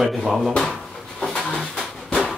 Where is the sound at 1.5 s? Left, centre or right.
Centre.